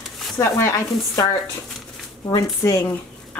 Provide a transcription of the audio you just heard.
So that way I can start rinsing.